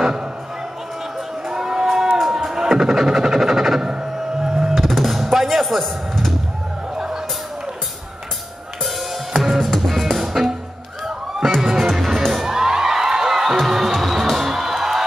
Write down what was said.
Понеслась!